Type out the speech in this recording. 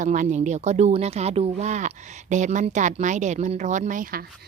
ลางวันอย่างเดียวก็ดูนะคะ ดูว่าแดดมันจัดไหมแดดมันร้อนไหมคะ